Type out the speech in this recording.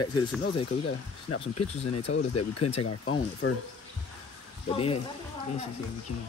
Back to the cenote because we gotta snap some pictures, and they told us that we couldn't take our phone at first. But then she said we can.